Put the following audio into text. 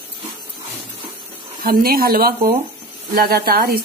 हमने हलवा को लगातार इस